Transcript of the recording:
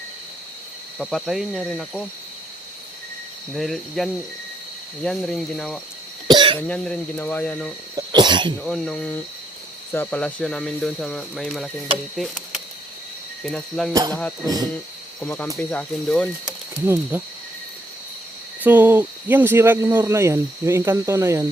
Papatayin niya rin ako. Dahil yan rin ginawa, ganyan rin ginawa yan no, noon nung sa palasyo namin doon sa may malaking baliti. Pinaslang niya lahat ng kumakampi sa akin doon. Ganun ba? So, yung si Ragnor na yan, yung engkanto na yan,